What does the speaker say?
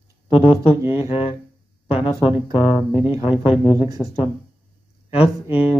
तो दोस्तों ये है पैनासोनिक का mini hi fi music system SA।